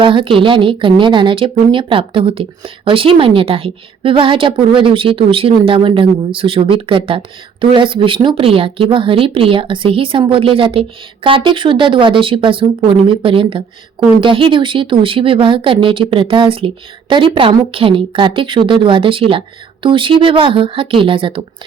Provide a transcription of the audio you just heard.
विवाह केल्याने कन्यादानाचे पुण्य प्राप्त होते अशी मान्यता आहे. विवाहाच्या पूर्व दिवशी तुळशी वृंदावन रंगवून सुशोभित करतात. तुळस विष्णुप्रिया किंवा हरिप्रिया असेही संबोधले जाते. कार्तिक शुद्ध द्वादशीपासून पौर्णिमेपर्यंत कोणत्याही दिवशी तुळशी विवाह करण्याची प्रथा असली तरी प्रामुख्याने कार्तिक शुद्ध द्वादशीला तुळशी विवाह हा केला जातो.